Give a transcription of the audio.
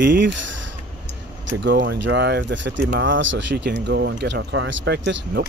Leave to go and drive the 50 miles so she can go and get her car inspected? Nope.